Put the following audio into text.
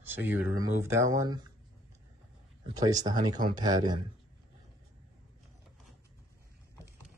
So you would remove that one and place the honeycomb pad in.